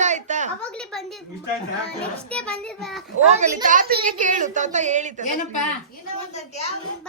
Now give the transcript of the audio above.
ಆಯ್ತಾ? ಅವಾಗ್ಲೇ ಬಂದಿದ್, ನೆಕ್ಸ್ಟ್ ಡೇ ಬಂದಿದ್. ಹೋಗಲಿ, ತಾತನಿಗೆ ಕೇಳು, ತಾತ ಹೇಳಿದ. ಏನಪ್ಪ?